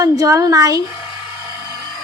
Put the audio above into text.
জল নাই।